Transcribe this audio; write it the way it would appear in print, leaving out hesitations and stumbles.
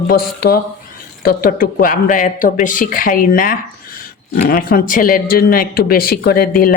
অভ্যস্ত ততটুকু, আমরা এত বেশি খাই না। এখন ছেলের জন্য একটু বেশি করে দিলাম।